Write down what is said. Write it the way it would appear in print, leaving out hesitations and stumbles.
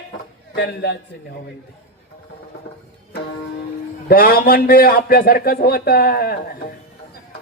त्यांनाच नेऊन दे. बामण बी आपल्यासारखाच होता.